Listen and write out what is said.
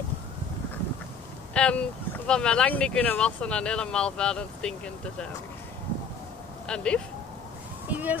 En van mij lang niet kunnen wassen en helemaal vuil en stinkend te zijn. En lief? Ik ben.